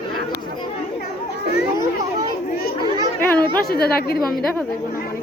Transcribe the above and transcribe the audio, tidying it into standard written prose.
এখন ওই পাশে যা ডাকি দিব আমি, দেখা যাইব না মানে।